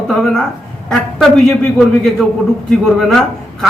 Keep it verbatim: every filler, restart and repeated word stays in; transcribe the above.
হবে না, একটা বিজেপি কর্মীকে কেউ কটূক্তি করবে না।